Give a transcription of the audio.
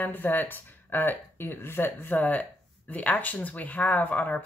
That the actions we have on our